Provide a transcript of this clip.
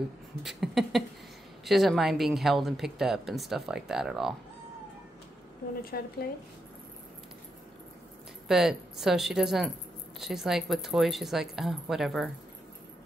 She doesn't mind being held and picked up and stuff like that at all. You want to try to play? But so she doesn't, she's like with toys, she's like, oh, whatever.